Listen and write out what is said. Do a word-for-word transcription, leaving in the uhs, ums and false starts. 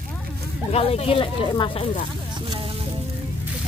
Enggak lagi lek dhek masak enggak. Bismillahirrahmanirrahim.